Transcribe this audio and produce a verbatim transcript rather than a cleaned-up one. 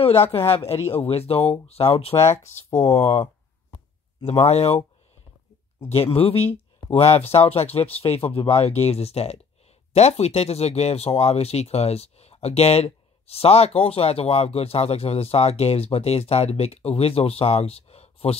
We're not gonna have any original soundtracks for the Mario Get movie. We'll have soundtracks ripped straight from the Mario games instead. Definitely take this with a grain of salt, obviously, because, again, Sonic also has a lot of good soundtracks for the Sonic games, but they decided to make original songs for